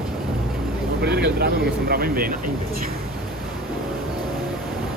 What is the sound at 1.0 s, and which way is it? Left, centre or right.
Vehicle, right.